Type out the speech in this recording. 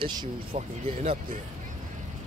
Issues fucking getting up there.